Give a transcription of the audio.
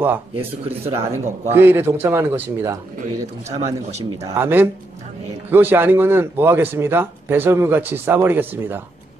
예수 그리스도를 아는 것과 그의 일에 동참하는 것입니다. 그 일에 동참하는 것입니다. 아멘. 아멘. 그것이 아닌 거는 뭐 하겠습니다? 배설물같이 싸버리겠습니다.